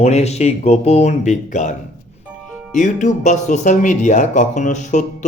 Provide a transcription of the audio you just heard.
মনের সেই গোপন বিজ্ঞান। ইউটিউব বা সোশ্যাল মিডিয়া কখনো সত্য।